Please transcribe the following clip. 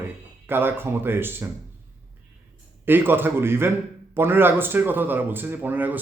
কারা ক্ষমতায় এসছেন, এই কথাগুলো, ইভেন 15 আগস্টের কথা তারা বলছে যে 15 আগস্ট।